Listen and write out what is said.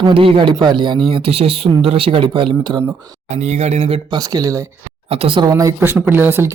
मध्ये ही गाडी पाहिली आणि अतिशय सुंदर अशी गाडी पाहिली मित्रांनो आणि ही गाडीनं गट पास केलेला आहे. आता सर्वांना एक प्रश्न पडलेला असेल.